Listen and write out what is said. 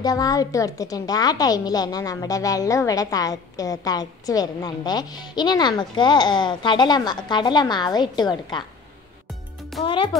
മൈദമാവ് ഇട്ട് കൊടുത്തിട്ടുണ്ട്. ആ ടൈമിൽ തന്നെ നമ്മുടെ വെള്ളം ഇവിടെ തിളച്ച് വരുന്നുണ്ട്. ഇനി നമുക്ക് കടലമാവ് ഇട്ട് കൊടുക്കാം. ഓരോ